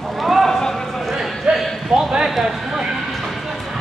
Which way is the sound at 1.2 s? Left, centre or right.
Centre.